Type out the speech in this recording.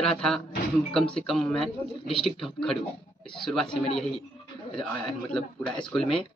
रहा था कम से कम मैं डिस्ट्रिक्ट टॉप करूँ। शुरुआत से मेरी यही मतलब पूरा स्कूल में।